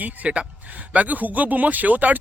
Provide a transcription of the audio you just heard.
সেটা। বাকি Hugo Boumous সেও তার